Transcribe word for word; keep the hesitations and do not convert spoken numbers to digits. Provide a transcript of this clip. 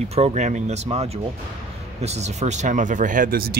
Programming this module. This is the first time I've ever had this